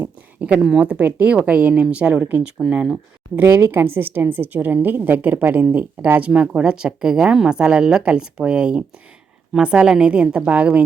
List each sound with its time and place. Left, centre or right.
0.4 s a woman's voice: centre
3.3 s a woman's voice: right; by 10.8 s centre